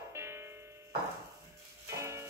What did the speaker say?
(no speech)